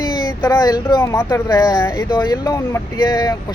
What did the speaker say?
ಈ ಥರ ಎಲ್ಲರೂ ಮಾತಾಡಿದ್ರೆ ಇದು ಎಲ್ಲೋ ಒಂದು ಮಟ್ಟಿಗೆ.